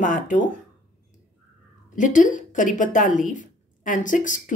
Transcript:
Tomato, little karipatta leaf and 6